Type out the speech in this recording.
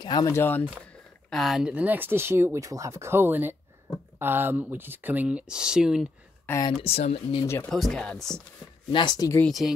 Garmadon, and the next issue, which will have Cole in it, which is coming soon, and some ninja postcards. Nasty greeting.